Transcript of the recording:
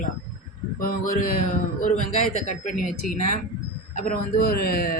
இப்போ ஒரு வெங்காயத்தை கட் பண்ணி வச்சிக்கினேன். அப்புறம் வந்து ஒரு.